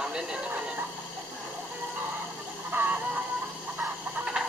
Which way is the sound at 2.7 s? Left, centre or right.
Right.